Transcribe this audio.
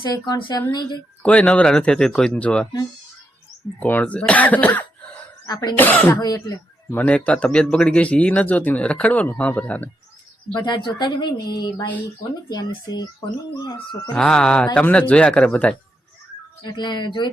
છે, કોણ છે એમ નહીં જોઈ. કોઈ નવરા નથી અત્યારે કોઈ જોવા. કોણ છે? બધા જોઈ, આપણે નીકળતા હોય એટલે. મને એક તો આ તબિયત બગડી ગઈ છે, એ નથી જોતી ને રખડવાનું. હા, બધાને. બધા જોતા જ હોય ને, એ બાઈ કોને ત્યાંની છે, કોને આ છોકરી. હા, તમને જ જોયા કરે બધા. એટલે જોઈ.